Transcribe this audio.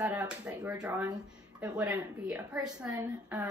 Setup that you were drawing, it wouldn't be a person.